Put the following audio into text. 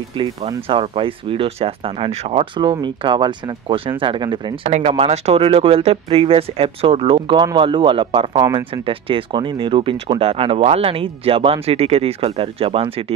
Weekly once or twice videos చేస్తాను. And shorts లో మీకు కావాల్సిన క్వశ్చన్స్ అడగండి ఫ్రెండ్స్. అండ్ ఇంకా మన స్టోరీలోకి వెళ్తే ప్రీవియస్ ఎపిసోడ్ లో గాన్ వాళ్ళు వాళ్ళ పర్ఫార్మెన్స్ ని టెస్ట్ చేసుకొని నిరూపించుకుంటారు. అండ్ వాళ్ళని జబాన్ సిటీకే తీసుకెళ్తారు. జబాన్ సిటీ